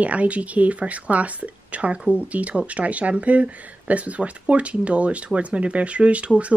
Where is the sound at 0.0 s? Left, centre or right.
Right.